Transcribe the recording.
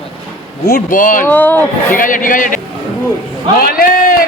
Good ball. ঠিক আছে, ঠিক আছে, বলে।